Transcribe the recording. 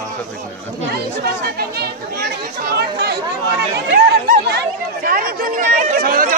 सारी दुनिया।